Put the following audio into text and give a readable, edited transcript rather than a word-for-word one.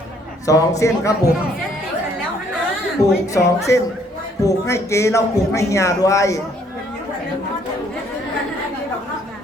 สองเส้นครับผม ผูกสองเส้น ผูกให้เจ๊แล้วผูกให้เฮียด้วย